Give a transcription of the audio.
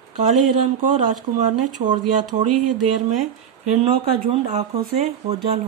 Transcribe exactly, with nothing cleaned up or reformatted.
काले हिरन को राजकुमार ने छोड़ दिया। थोड़ी ही देर में हिरणों का झुंड आंखों से ओझल।